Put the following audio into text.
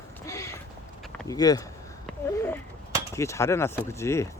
이게 되게 잘 해놨어, 그지?